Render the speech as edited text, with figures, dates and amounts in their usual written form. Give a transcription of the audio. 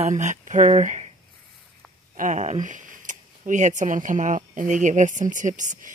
We had someone come out and they gave us some tips.